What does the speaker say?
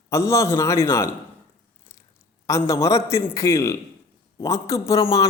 அல்லாஹ் நாடினால் அந்த மரத்தின் கீழ் வாக்குப்பிரமாண.